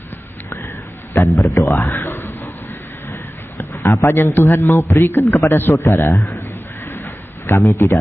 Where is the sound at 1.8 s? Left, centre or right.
Left.